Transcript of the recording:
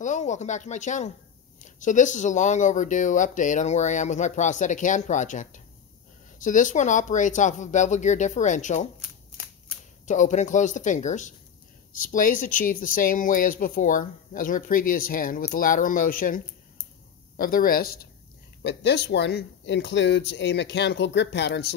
Hello, welcome back to my channel. So this is a long overdue update on where I am with my prosthetic hand project. So this one operates off of a bevel gear differential to open and close the fingers. Splays achieved the same way as before, as my previous hand, with the lateral motion of the wrist. But this one includes a mechanical grip pattern.